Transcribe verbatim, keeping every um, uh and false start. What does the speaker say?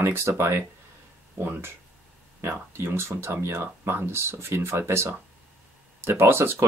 Nichts dabei und ja, die Jungs von Tamiya machen das auf jeden Fall besser. Der Bausatz